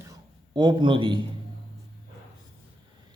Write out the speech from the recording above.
ওব নদী।